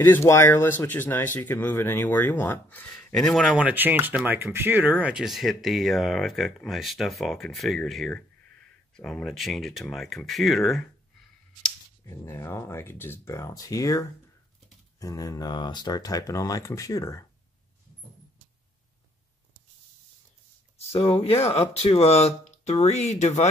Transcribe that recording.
It is wireless, which is nice. You can move it anywhere you want. And then when I want to change to my computer, I just hit the, I've got my stuff all configured here. So I'm going to change it to my computer. And now I can just bounce here and then start typing on my computer. So yeah, up to 3 devices.